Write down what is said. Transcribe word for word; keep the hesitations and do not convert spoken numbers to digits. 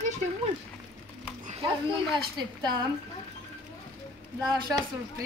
Niște mult. Chiar nu mă așteptam la așa surpriză.